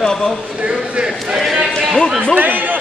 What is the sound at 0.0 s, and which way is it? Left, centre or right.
Speech, centre.